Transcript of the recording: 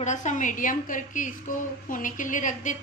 थोड़ा सा मीडियम करके इसको होने के लिए रख देते।